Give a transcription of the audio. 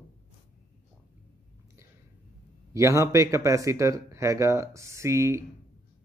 यहाँ पे कैपेसिटर हैगा C।